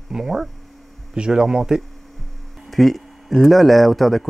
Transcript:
More. Puis je vais le remonter. Puis là, la hauteur de